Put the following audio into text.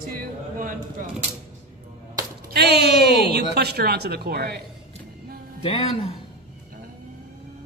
2, 1, go. Hey, you pushed her onto the core. All right. Dan.